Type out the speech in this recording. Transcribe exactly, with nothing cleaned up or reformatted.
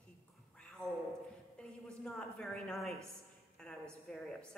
He growled, and he was not very nice, and I was very upset.